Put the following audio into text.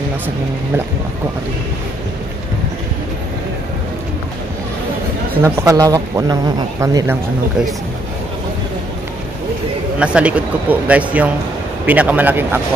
Nasa yung malaking aquarium. So napakalawak po ng kanilang ano guys. Nasa likod ko po guys yung pinakamalaking aquarium.